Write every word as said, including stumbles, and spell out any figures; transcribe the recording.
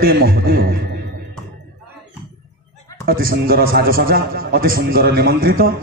ମହୋଦୟ। ଅତି ସୁନ୍ଦର ସାଜସଜା, ଅତି ସୁନ୍ଦର ନିମନ୍ତ୍ରିତ।